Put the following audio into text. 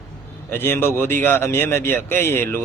အကြင်ပုဂ္ဂိုလ်သည်ကား အမြဲမပြတ် ကဲ့ရဲ့လို